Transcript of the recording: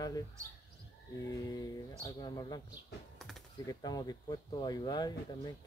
Y algo en arma blanca. Así que estamos dispuestos a ayudar y también.